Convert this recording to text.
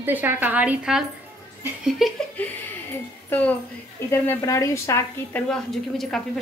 शाकाहारी थाल। तो इधर मैं बना रही हूँ साग की तरुआ, जो कि मुझे काफ़ी।